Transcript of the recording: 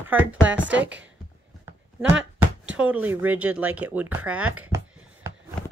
Hard plastic, not totally rigid like it would crack.